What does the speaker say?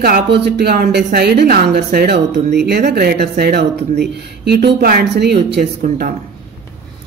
ఆపోజిట్గా ఉండే side longer side అవుతుంది లేదా గ్రేటర్ సైడ్ అవుతుంది. ఈ 2 పాయింట్స్ని యూజ్ చేసుకుంటాం.